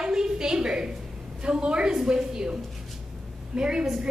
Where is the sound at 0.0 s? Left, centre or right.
Centre.